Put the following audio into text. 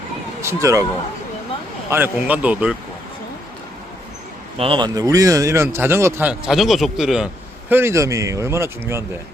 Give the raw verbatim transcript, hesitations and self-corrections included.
친절하고 안에 공간도 넓고. 망하면 안 돼. 우리는 이런 자전거 타 자전거족들은 편의점이 얼마나 중요한데.